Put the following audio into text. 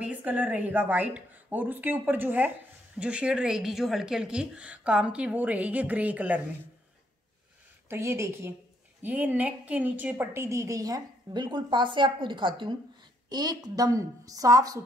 Base colour रहेगा white और उसके ऊपर जो है जो शेड रहेगी जो हल्की हल्की काम की वो रहेगी ग्रे कलर में। तो ये देखिए, ये नेक के नीचे पट्टी दी गई है, बिल्कुल पास से आपको दिखाती हूँ, एकदम साफ।